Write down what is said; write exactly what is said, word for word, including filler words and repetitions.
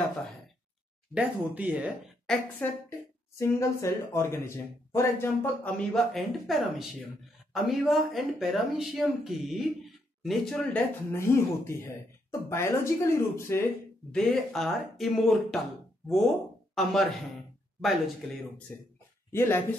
जाता है, डेथ होती है, except single celled organism, for example amoeba and paramecium. Amoeba and paramecium की नेचुरल डेथ नहीं होती है, तो बायोलॉजिकली रूप से they are immortal, वो अमर हैं बायोलॉजिकली रूप से। ये लाइफ।